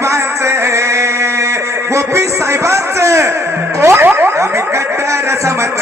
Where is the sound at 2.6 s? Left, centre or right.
Right.